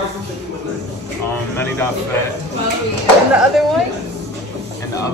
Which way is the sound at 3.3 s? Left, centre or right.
Centre.